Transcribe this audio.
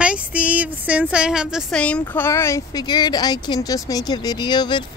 Hi Steve, since I have the same car, I figured I can just make a video of it.